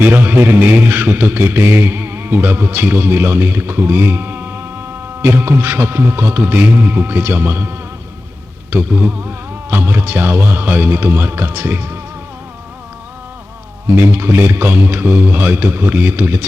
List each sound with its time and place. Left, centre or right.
0.0 s a man's voice: right
13.9 s a man's voice: right